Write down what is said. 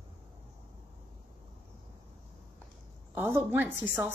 All at once he saw